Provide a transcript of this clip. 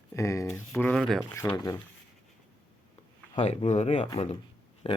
Buraları da yapmış olabilirim. Hayır, buraları yapmadım.